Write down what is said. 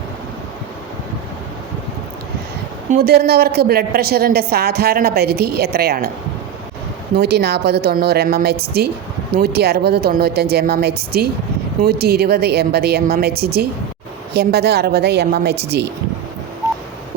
മുതിർന്നവർക്ക് ബ്ലഡ് പ്രഷറിൻ്റെ സാധാരണ പരിധി എത്രയാണ്? 140/90 mmHg, 160/95 mmHg, 120/80 mmHg, 80/60 mmHg.